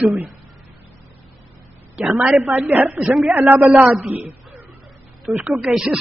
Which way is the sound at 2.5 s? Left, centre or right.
Right.